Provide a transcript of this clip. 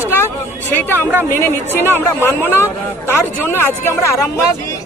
সেইটা আমরা মেনে নিচ্ছি না, আমরা মানব না। তার জন্য আজকে আমরা আরামবাগ।